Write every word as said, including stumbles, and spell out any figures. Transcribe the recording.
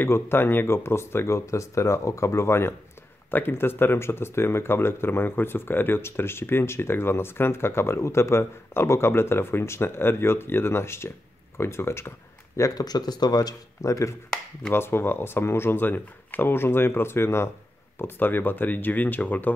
Taniego, prostego testera okablowania. Takim testerem przetestujemy kable, które mają końcówkę R J czterdzieści pięć, czyli tak zwana skrętka, kabel U T P albo kable telefoniczne R J jedenaście, końcóweczka. Jak to przetestować? Najpierw dwa słowa o samym urządzeniu. Samo urządzenie pracuje na podstawie baterii dziewięciowoltowej.